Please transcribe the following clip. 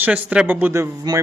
Щось треба буде в майбутньому.